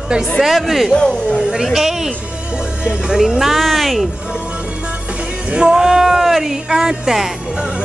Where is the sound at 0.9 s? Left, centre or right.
Centre.